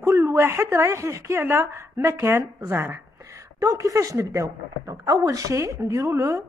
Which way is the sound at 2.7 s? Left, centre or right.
Right.